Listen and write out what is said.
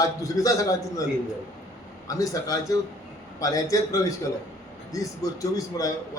दुसरे दिसा सकाळचे 3 जाले. आमी सकाळचे पाऱ्याचेर प्रवेश केलो. दीसभर 24 वरां.